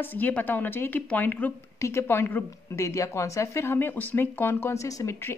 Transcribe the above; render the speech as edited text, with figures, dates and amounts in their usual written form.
ये पता होना चाहिए कि पॉइंट ग्रुप, ठीक है, पॉइंट ग्रुप दे दिया कौन सा है, फिर हमें उसमें कौन कौन से सिमेट्री।